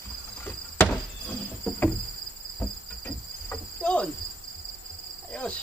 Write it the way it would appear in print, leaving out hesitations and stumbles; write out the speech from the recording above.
Yun. Ayos.